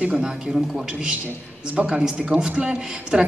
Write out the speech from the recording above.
Na kierunku oczywiście z wokalistyką w tle. W trakcie